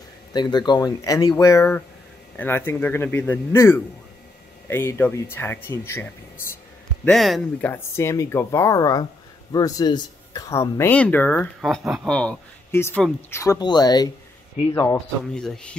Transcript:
I think they're going anywhere, and I think they're going to be the new AEW Tag Team Champions. Then we got Sammy Guevara versus Komander. Oh, he's from AAA. He's awesome. He's a